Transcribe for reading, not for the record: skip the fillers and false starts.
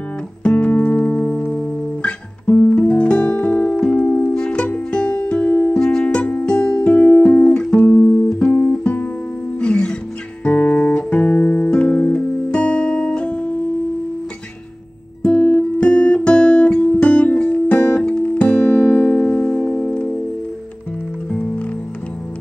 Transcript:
(no speech)